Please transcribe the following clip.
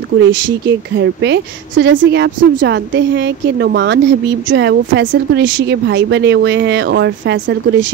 कुरैशी के घर पे। सो जैसे कि आप सब जानते हैं कि नुमान हबीब जो है वो फैसल कुरैशी के भाई बने हुए हैं और फैसल कुरैशी।